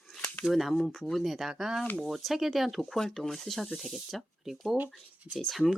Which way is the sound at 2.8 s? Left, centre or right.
Centre.